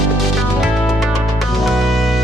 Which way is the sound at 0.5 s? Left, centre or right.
Centre.